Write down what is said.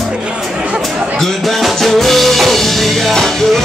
Goodbye, Joe, we gotta go.